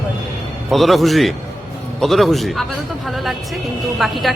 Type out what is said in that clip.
কতটা খুশি? কতটা খুশি? আপাতত ভালো লাগছে, কিন্তু বাকিটা।